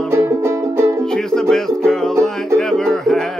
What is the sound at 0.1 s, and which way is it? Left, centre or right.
Music, right.